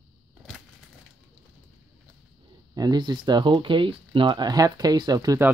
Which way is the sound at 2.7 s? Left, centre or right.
Centre.